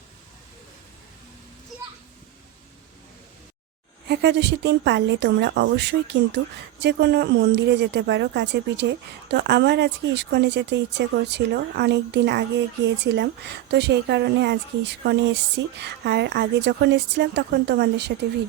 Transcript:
একাদশীর দিন পারলে তোমরা অবশ্যই কিন্তু যে কোনো মন্দিরে যেতে পারো কাছে পিঠে। তো আমার আজকে ইস্কনে যেতে ইচ্ছে করছিল, অনেক দিন আগে গিয়েছিলাম, তো সেই কারণে আজকে ইস্কনে এসেছি। আর আগে যখন এসেছিলাম তখন তোমাদের সাথে।